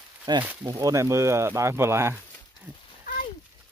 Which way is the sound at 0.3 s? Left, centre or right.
Right.